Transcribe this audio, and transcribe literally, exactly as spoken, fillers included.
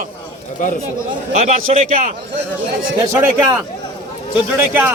বারোশো টাকা, দেড়শো টাকা, চোদ্দ টাকা।